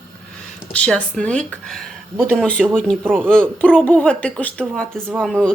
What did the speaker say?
Часник. Будемо сьогодні пробувати куштувати з вами.